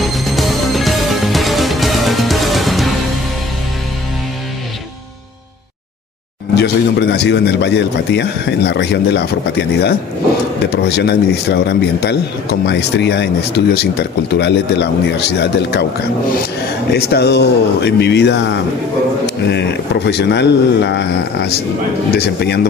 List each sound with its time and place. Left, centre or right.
0.0 s music: centre
6.5 s a man's voice: left
16.9 s a man's voice: left